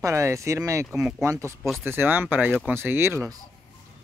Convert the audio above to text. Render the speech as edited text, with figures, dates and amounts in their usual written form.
Para decirme como cuántos postes se van para yo conseguirlos.